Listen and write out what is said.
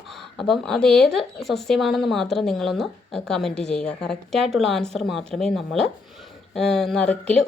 അപ്പം അതേത് സസ്യമാണെന്ന് മാത്രം നിങ്ങളൊന്ന് കമൻറ്റ് ചെയ്യുക. കറക്റ്റായിട്ടുള്ള ആൻസർ മാത്രമേ നമ്മൾ നറുക്കിൽ.